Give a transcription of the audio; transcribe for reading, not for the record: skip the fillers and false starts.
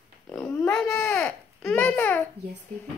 Mama, Mama. Yes, baby.